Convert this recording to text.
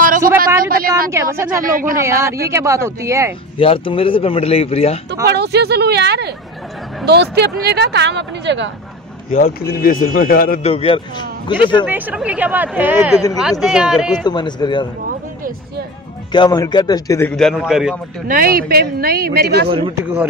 सुबह 5 बजे तक काम किया बस हम लोगों ने यार, ये क्या बात होती है यार। तुम मेरे से पेमेंट लेगी प्रिया? तो पड़ोसियों से लूं यार, दोस्ती अपनी जगह, काम अपनी जगह। यार कितनी बेशर्म है यार, हद हो गई यार। कुछ तो बेशर्म की क्या बात है? एक दो दिन की कुछ तो शर्म कर, कुछ तो मैनेज कर यार। क्या टेस्ट है देखो, ध्यान उठा रही है। नहीं, नहीं, मेरी बात सुन। मिट्टी को खा।